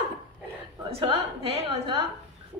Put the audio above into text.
Ngồi xuống, thế ngồi xuống.